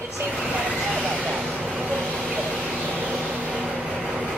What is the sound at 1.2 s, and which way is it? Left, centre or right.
Vehicle, right.